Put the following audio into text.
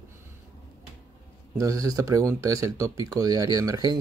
Entonces esta pregunta es el tópico de área de emergencia.